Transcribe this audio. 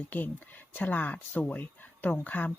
เก่ง ฉลาด สวย ตรงข้าม